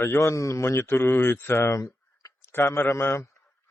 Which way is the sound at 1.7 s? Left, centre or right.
Left.